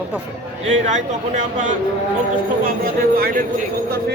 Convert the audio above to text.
এই রায় তখনই আমরা সন্তুষ্ট হবো, আমরা যেহেতু আইনের প্রতি শ্রদ্ধাশীল।